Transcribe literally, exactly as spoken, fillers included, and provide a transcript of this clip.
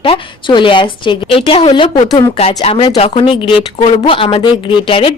চলে আসছে। এটা হলো প্রথম কাজ। আমরা যখনই গ্রেট করব, আমাদের গ্রেটারে।